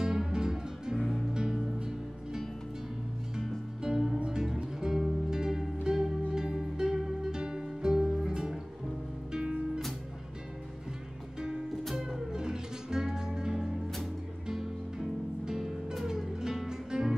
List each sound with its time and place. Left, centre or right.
0.0 s music: centre
0.9 s music: centre
1.3 s music: centre
3.8 s music: centre
9.3 s music: right
11.3 s music: centre
15.4 s music: centre